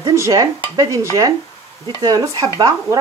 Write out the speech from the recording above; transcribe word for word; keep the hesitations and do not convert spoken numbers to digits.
دنجال باذنجان ديت نص حبه.